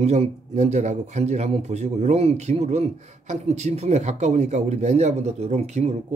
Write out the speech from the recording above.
동정연재라고 관지를 한번 보시고, 이런 기물은 한 진품에 가까우니까 우리 매니아분들도 이런 기물을 꼭.